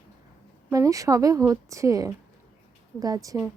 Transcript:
মানে সবে হচ্ছে গাছে।